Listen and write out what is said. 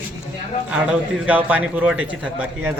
38 गाव पाणी पुरवठ्याची थकबाकी या.